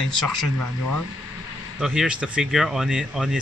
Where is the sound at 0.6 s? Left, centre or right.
Left.